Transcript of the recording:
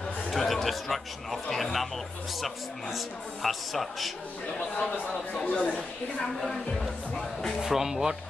To the destruction of the enamel substance as such. From what